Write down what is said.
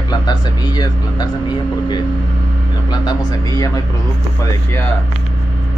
Plantar semillas, porque si no plantamos semillas no hay producto para de aquí a.